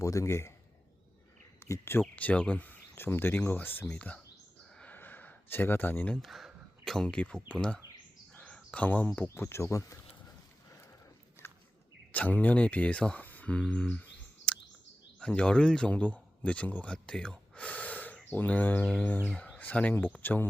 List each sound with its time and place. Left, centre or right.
0.0 s speech: left
1.5 s speech: left
2.1 s speech: centre
4.9 s a sound: left
6.2 s speech: centre
8.4 s cricket: centre
9.1 s speech: left
12.1 s speech: centre